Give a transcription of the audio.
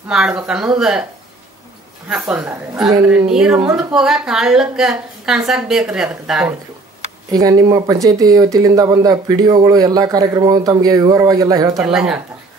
ಮಾಡ್ಬೇಕು ಅನ್ನೋದು ಹಾಕೊಂಡಾರ. ನೀರು ಮುಂದಕ್ಕೆ ಹೋಗಾಕ ಹಳ್ಳಕ್ಕೆ ಕಾಣ್ಸಾಕ್ ಬೇಕ್ರಿ ಅದಕ್ಕೆ ದಾರಿ. ಈಗ ನಿಮ್ಮ ಪಂಚಾಯತಿ ವತಿಯಿಂದ ಬಂದ PDOಗಳು ಎಲ್ಲ ಕಾರ್ಯಕ್ರಮವನ್ನು ತಮಗೆ ವಿವರವಾಗಿ ಎಲ್ಲ ಹೇಳ್ತಾರಲ್ಲ? ಹೇಳ್ತಾರೆ.